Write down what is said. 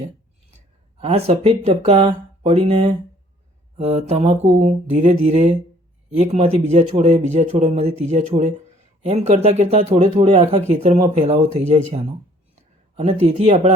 આ સફેદ ટપકા પડીને તમાકુ ધીરે ધીરે એકમાંથી બીજા છોડે, બીજા છોડમાંથી ત્રીજા છોડે, એમ કરતાં કરતાં થોડે થોડે આખા ખેતરમાં ફેલાવો થઈ જાય છે આનો. અને તેથી આપણા.